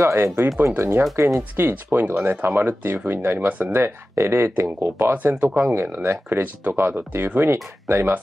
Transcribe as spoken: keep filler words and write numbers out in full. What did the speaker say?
が、えー、V ポイントにひゃくえんにつきいちポイントがね、貯まるっていう風になりますんで、えー、れいてんごパーセント還元のね、クレジットカードっていう風になります。